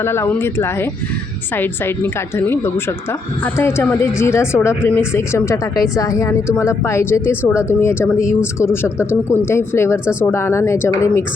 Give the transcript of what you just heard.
लावून घेतला आहे साईडनी काठणी, बघू शकता. आता ह्याच्यामध्ये जिरा सोडा प्रीमिक्स 1 चमचा टाकायचा आहे आणि तुम्हाला पाहिजे ते सोडा तुम्ही याच्यामध्ये यूज करू शकता. तुम्ही कोणत्याही फ्लेवरचा सोडा आणा आणि याच्यामध्ये मिक्स.